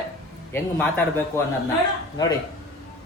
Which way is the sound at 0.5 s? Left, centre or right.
Centre.